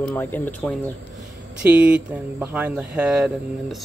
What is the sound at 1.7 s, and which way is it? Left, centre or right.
Speech, centre.